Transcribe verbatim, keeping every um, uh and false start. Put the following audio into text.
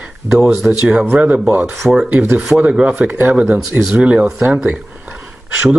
Those that you have read about. For if the photographic evidence is really authentic, shouldn't